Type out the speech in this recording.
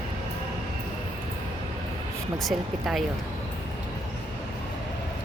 Mag-selfie tayo.